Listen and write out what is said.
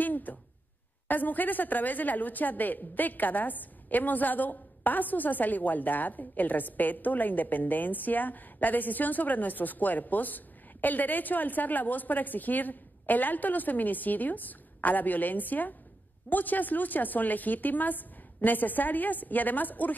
Distinto. Las mujeres a través de la lucha de décadas hemos dado pasos hacia la igualdad, el respeto, la independencia, la decisión sobre nuestros cuerpos, el derecho a alzar la voz para exigir el alto a los feminicidios, a la violencia. Muchas luchas son legítimas, necesarias y además urgentes.